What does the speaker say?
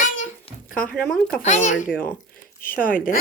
Kahraman kafalar diyor. Şöyle.